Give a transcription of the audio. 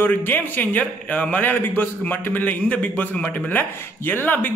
ஒரு game changer. மலையாள big பாஸுக்கு மட்டுமில்லை, இந்த பிக் பாஸுக்கு மட்டுமில்லை, எல்லா பிக்